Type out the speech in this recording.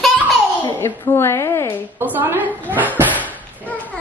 Play. On it? Yeah.